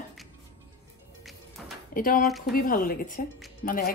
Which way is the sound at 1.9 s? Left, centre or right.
Left.